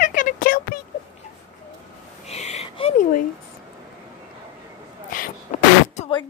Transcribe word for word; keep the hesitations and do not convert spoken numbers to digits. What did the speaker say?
You're gonna kill me. Anyways. Oh my